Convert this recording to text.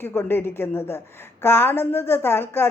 കൊണ്ടിരിക്കുന്നത്. കാണുന്നത് താൽക്കാലികം.